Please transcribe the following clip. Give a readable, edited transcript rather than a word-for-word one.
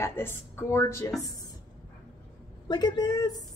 Got this gorgeous, look at this.